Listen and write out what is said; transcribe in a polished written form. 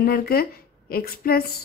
என்ன இருக்குது? X plus.